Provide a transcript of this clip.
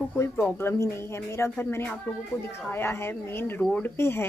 कोई प्रॉब्लम ही नहीं है। मेरा घर मैंने आप लोगों को दिखाया है, मेन रोड पे है।